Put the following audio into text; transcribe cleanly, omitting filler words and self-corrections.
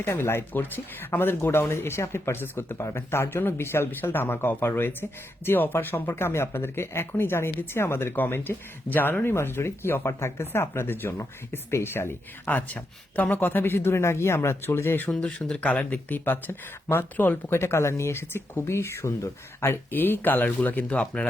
থেকে আমি লাইভ করছি, আমাদের গোডাউনে এসে আপনি পারচেস করতে পারবেন। তার জন্য বিশাল বিশাল ধামাকা অফার রয়েছে, যে অফার সম্পর্কে আমি আপনাদেরকে এখনই জানিয়ে দিচ্ছি আমাদের কমেন্টে জানুয়ারি মাস জুড়ে কি অফার থাকতেছে আপনাদের জন্য স্পেশালি। আচ্ছা, তো আমরা কথা বেশি দূরে না গিয়ে আমরা চলে যাই। সুন্দর সুন্দর কালার দেখতেই পাচ্ছেন, মাত্র অল্প কয়টা কালার নিয়ে এসেছি, খুবই সুন্দর। আর এই কালারগুলো কিন্তু আপনারা